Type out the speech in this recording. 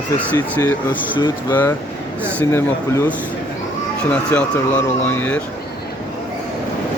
Cafe City, Özsüd və Cinema Plus kinoteatrlar olan yer.